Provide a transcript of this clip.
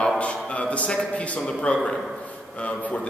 The second piece on the program for